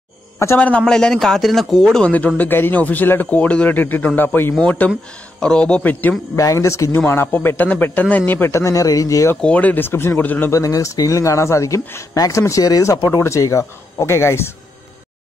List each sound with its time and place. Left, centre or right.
0.6 s speech: left
0.8 s speech: centre
2.0 s speech: centre
6.3 s speech: left
7.1 s speech: left
8.5 s speech: left
9.4 s speech: centre
9.8 s speech: left
10.5 s speech: left
13.1 s speech: left